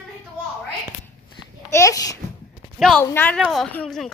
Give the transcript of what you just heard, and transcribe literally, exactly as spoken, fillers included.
Gonna hit the wall, right? Ish. No, not at all. It wasn't.